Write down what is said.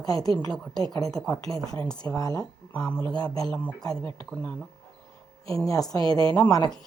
అయితే ఇంట్లో కొట్టే, ఇక్కడైతే కొట్టలేదు ఫ్రెండ్స్. ఇవాళ మామూలుగా బెల్లం ముక్క అది పెట్టుకున్నాను. ఏం చేస్తాం, ఏదైనా మనకి.